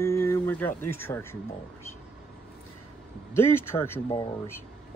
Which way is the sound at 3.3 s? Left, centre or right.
Centre.